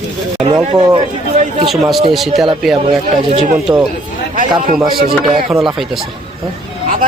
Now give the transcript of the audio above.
আমি অল্প কিছু মাছ নিয়েছি, তেলাপিয়া এবং একটা যে জীবন্ত কার্পু মাছ যেটা এখনো লাফাইতেছে। হ্যাঁ।